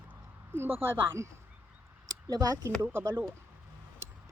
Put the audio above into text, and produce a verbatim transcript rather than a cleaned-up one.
บ่ค่อยหวาน หรือว่ากินดุก็บ่รู้